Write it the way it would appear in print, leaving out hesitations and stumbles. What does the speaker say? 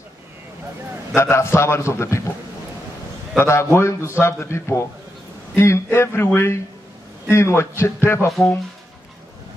That are servants of the people, that are going to serve the people in every way, in whatever form.